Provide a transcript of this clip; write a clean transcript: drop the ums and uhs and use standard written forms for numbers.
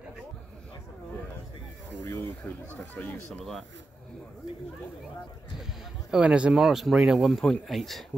Yeah, all the oil cooling stuff, so I use some of that. Oh, and there's a Morris Marina 1.8.